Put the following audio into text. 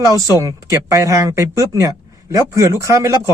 เราส่งเก็บปลายทางไปปุ๊บเนี่ย แล้วเผื่อลูกค้าไม่รับของ